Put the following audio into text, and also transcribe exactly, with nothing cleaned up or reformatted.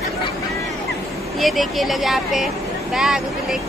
ये देखिए लोग यहाँ पे बैग लेके।